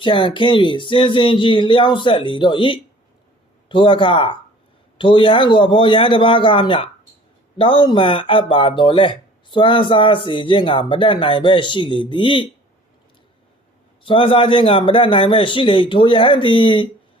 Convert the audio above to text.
ဖြန့်ခင်း၍ စင်စင်ကြီး လျောင်းစပ်လေတော့၏။ ထိုအခါ ထိုရဟန်းကို အဖော်ရဟန်းတစ်ပါးကမျှ တောင်းပန်အပ်ပါသော်လည်း ဆွမ်းစားစေခြင်းငှာ မတတ်နိုင်ဘဲရှိလေသည်။ ဆွမ်းစားခြင်းငှာ မတတ်နိုင်ဘဲရှိလေ၏။ ထိုရဟန်းသည်